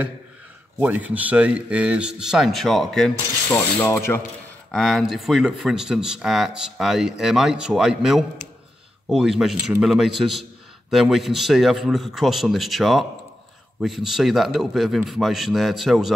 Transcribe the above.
What you can see is the same chart again, slightly larger. And if we look, for instance, at a M8 or 8 mil, all these measurements are in millimeters, then we can see, as we look across on this chart, we can see that little bit of information there tells